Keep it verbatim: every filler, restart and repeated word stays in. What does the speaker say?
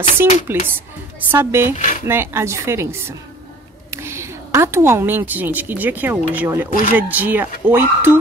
Simples saber, né, a diferença. Atualmente, gente, que dia que é hoje? Olha, hoje é dia oito.